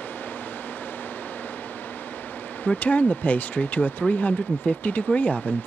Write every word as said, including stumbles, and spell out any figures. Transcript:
Return the pastry to a three hundred fifty degree oven.